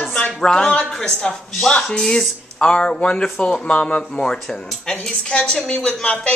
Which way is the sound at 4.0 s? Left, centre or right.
Centre.